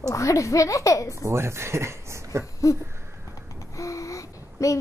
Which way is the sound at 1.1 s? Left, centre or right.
Right.